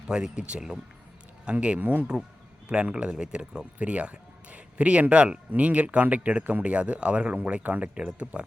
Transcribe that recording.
பகுதிக்கு செல்லும். அங்கே 3 பிளான்கள் அதில் வைத்திருக்கிறோம் ஃப்ரீயாக. ஃப்ரீ என்றால் நீங்கள் காண்டாக்ட் எடுக்க முடியாது, அவர்கள் உங்களை காண்டாக்ட் எடுத்து பார்ப்பார்கள்.